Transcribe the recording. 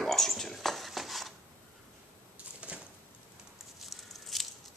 Washington.